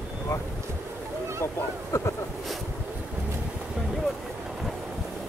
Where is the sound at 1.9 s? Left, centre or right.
Left.